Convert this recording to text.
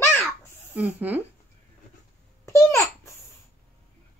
Mouse. Mm-hmm. Peanuts.